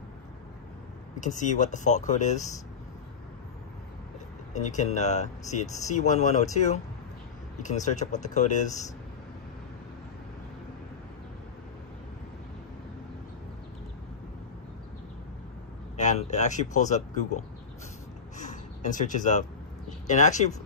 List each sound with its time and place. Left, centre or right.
1.2 s speech: left
4.6 s speech: left
16.0 s a sound: left
16.7 s speech: left
18.4 s a sound: left
20.1 s speech: left